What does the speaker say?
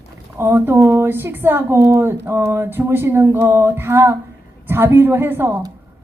또 식사고 주무시는 거 다 자비로 해서.